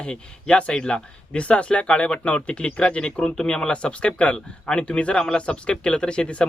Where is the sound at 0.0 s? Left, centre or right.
Left.